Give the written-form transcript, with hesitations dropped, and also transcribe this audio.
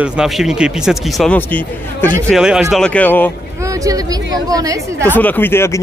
S návštěvníky píseckých slavností, kteří přijeli až z dalekého. Jelly beans bonbony si To jsou takový ty jak.